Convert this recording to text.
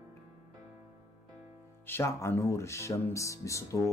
شع نور الشمس بسطوع.